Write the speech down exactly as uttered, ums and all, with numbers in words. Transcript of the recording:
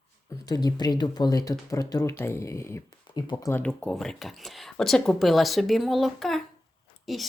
Тоді прийду, поли тут протру та й, і, і покладу коврика. Оце купила собі молока. І.